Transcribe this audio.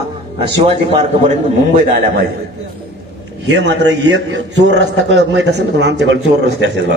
शिवाजी पार्कपर्यंत मुंबईत आल्या पाहिजे. हे मात्र एक चोर रस्ता कळत माहित असेल ना तुम्हाला, आमच्याकडे चोर रस्ते असेल बघा.